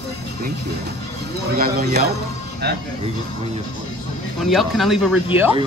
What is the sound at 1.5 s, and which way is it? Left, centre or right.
Speech, right.